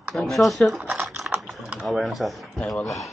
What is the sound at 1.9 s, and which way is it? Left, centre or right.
Speech, centre.